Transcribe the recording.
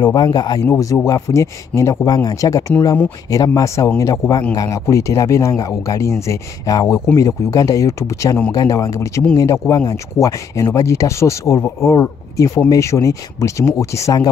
Obanga alina obuzibu bwafunye, ngenda kuba nga nkyagatunulamu era mu maaso awo ngenda kuba nga ngakuleetera, beera nga ogalinze. Weekuumire ku Uganda YouTube channel, muganda wange, buli kimu ngenda kuba nga nkikuwa. Eno bagiyita source of all information, buli kimu okisanga.